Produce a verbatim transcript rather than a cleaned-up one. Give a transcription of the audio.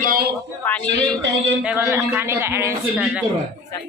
पानी एवं खाने का अरेंज कर रहे हैं सब।